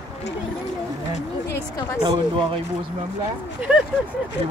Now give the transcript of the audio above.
Ini ekskavasi. Tahun 2019.